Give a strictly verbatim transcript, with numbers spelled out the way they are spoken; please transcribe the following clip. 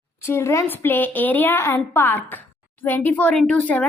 Children's play area and park, twenty four into seven.